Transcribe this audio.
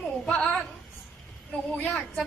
หมู่บ้าน หนูอยากจะ